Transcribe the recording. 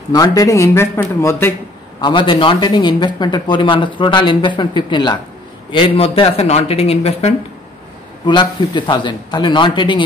নন trading ইনভেস্টমেন্টের মধ্যে আমাদের নন ট্রেডিং ইনভেস্টমেন্টের পরিমাণ হচ্ছে টোটাল ইনভেস্টমেন্ট 15 লাখ, এর মধ্যে আছে non trading investment 2,50,000। তাহলে নন ট্রেডিং।